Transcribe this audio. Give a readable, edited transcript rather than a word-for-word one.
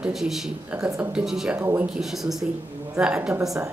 Shi aka tsaftace shi, aka wanke shi sosai, za a tafasa.